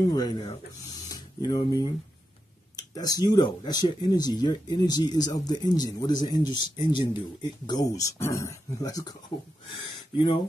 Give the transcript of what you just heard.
Right now. You know what I mean? That's you, though. That's your energy. Your energy is of the engine. What does the engine do? It goes. Let's go. You know?